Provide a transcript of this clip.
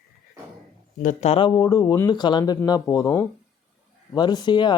இந்த தரவோடு ஒன்று கலண்டுட்டுனா போதும், வரிசையாக.